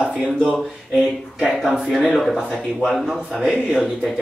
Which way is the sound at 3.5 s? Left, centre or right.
Centre.